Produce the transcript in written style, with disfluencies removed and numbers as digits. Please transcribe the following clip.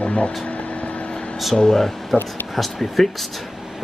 Or not. So that has to be fixed.